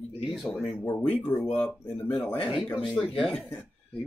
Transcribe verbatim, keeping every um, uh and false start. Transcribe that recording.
Easily. I mean, where we grew up in the Mid-Atlantic, I mean, He was the guy. He